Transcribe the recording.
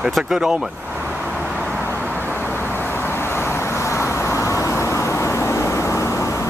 It's a good omen.